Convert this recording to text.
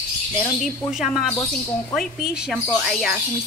Meron din po siya mga bossing kong koi fish. Yan po ay